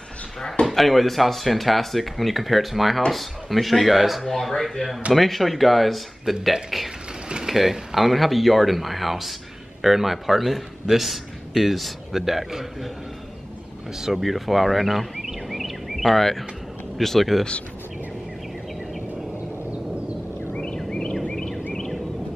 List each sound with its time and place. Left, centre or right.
0.7 s a man's voice: centre
14.0 s speech: centre
20.5 s a sound: left